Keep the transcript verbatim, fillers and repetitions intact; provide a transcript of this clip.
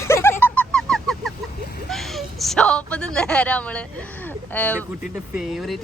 ഷോപ്പിൽ നിന്ന് നേരെ നമ്മള് കുട്ടീന്റെ ഫേവറേറ്റ്.